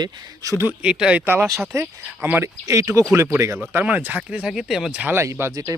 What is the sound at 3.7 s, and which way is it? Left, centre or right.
Speech, right.